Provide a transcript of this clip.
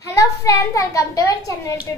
Hello friends, welcome to our channel.